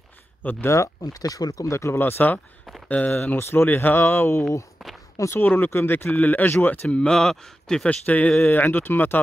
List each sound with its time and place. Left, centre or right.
0.4 s speech: left
1.0 s speech: left
2.0 s speech: left
5.3 s speech: left
6.1 s speech: left
8.0 s speech: left